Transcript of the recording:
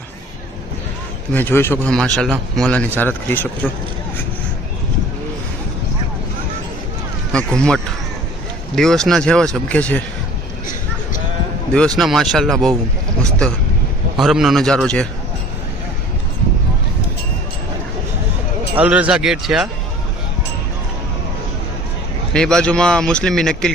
તમે જોઈ શકો છો, માશાલ્લાહ, મોલાની ઝિયારત કરી શકો છો. આ ઘુમ્મટ દિવસના જેવા ચમકે છે દિવસના, માશાલ્લાહ, બહુ મસ્ત હરમનો નજારો છે. અલ રઝા ગેટ છે આ. એ બાજુમાં મુસ્લિમી નકીલ.